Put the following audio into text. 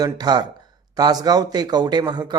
ठार. तासगाव ते कवठे महांकाळ.